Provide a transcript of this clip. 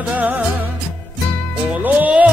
Olor.